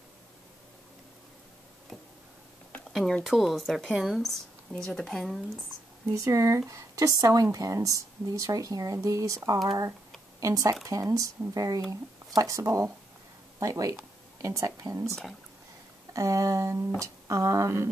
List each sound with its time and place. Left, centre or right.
2.9 s a sound: centre
3.3 s speech: centre
6.1 s speech: right
9.5 s speech: right